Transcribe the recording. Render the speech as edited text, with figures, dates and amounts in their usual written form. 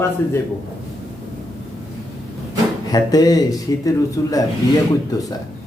আছে যাব। হেতে শীতের উচুলা বিয়ে করতেছে।